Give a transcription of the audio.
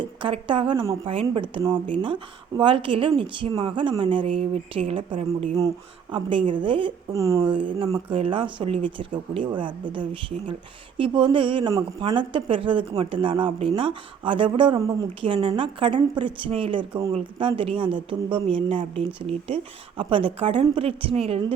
கரெக்டாக நம்ம பயன்படுத்தணும் அப்படின்னா வாழ்க்கையில் நிச்சயமாக நம்ம நிறைய வெற்றிகளை பெற முடியும் அப்படிங்கிறது நமக்கு எல்லாம் சொல்லி வச்சுருக்கக்கூடிய ஒரு அற்புத விஷயங்கள். இப்போ வந்து நமக்கு பணத்தை பெறுறதுக்கு மட்டும்தானா அப்படின்னா அதை விட ரொம்ப முக்கியம் என்னென்னா கடன் பிரச்சனையில் இருக்கவங்களுக்கு தான் தெரியும் அந்த துன்பம் என்ன அப்படின்னு சொல்லிட்டு. அப்போ அந்த கடன் பிரச்சனையிலேருந்து.